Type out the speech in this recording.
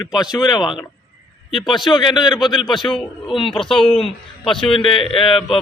പശുവിനെ വാങ്ങണം. ഈ പശുവൊക്കെ എന്റെ ചെറുപ്പത്തിൽ പശുവും പ്രസവവും പശുവിന്റെ.